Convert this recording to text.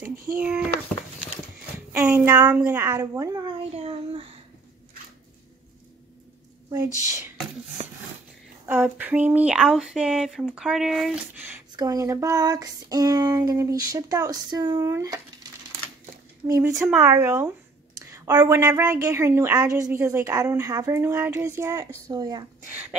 In here. And now I'm gonna add one more item, which is a preemie outfit from Carter's. It's going in the box and gonna be shipped out soon. Maybe tomorrow or whenever I get her new address, because like I don't have her new address yet. So yeah. But